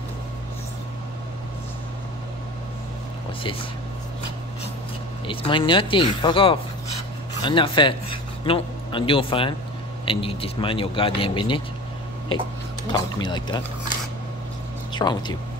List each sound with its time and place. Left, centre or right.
5.2 s a man's voice: centre
14.9 s speech: centre